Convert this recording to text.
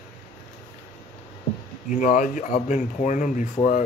You know, I've been pouring them before.